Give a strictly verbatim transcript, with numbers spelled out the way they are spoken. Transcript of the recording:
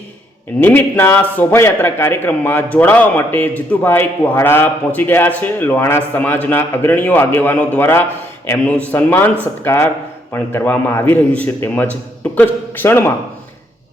નિમિત્તના શોભાયાત્રા કાર્યક્રમમાં જોડાવા માટે જીતુભાઈ કુહાડા પહોંચી ગયા છે. લોહાણા સમાજના અગ્રણીઓ, આગેવાનો દ્વારા એમનું સન્માન સત્કાર પણ કરવામાં આવી રહ્યું છે. તેમજ ટૂંક જ ક્ષણમાં.